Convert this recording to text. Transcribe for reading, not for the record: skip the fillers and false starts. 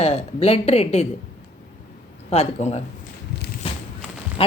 Blood red இது, பார்த்துக்கோங்க.